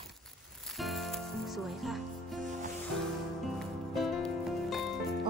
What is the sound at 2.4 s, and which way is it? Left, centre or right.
Music, right.